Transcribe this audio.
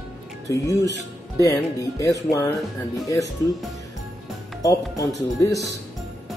To use them, the S1 and the S2, up until this.